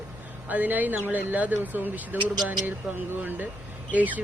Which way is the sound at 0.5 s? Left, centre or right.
Right.